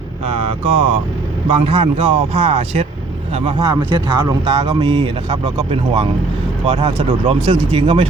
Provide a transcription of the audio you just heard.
ก็บางท่านก็เอาผ้าเช็ด มาผ้ามาเช็ดเท้าหลวงตาก็มีนะครับ เราก็เป็นห่วงพอท่านสะดุดล้มซึ่งจริงๆก็ไม่